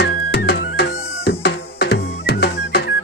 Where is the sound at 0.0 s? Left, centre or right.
Left.